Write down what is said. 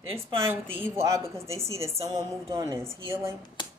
They're spying with the evil eye because they see that someone moved on and is healing.